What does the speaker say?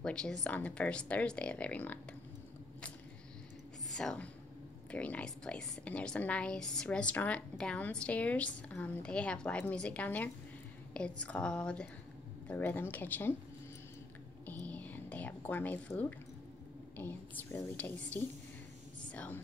Which is on the first Thursday of every month. So, very nice place. And there's a nice restaurant downstairs. They have live music down there. It's called the Rhythm Kitchen. And they have gourmet food. And it's really tasty. So,